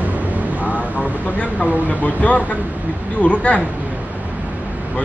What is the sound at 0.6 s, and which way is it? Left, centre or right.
Speech, left.